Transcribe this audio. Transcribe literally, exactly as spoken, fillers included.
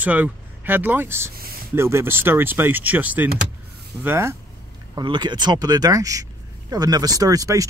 Auto headlights, a little bit of a storage space just in there. Having a look at the top of the dash, you have another storage space.